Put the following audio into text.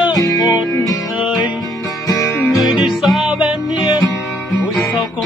Một thời người đi xa bên hiên, ôi sao.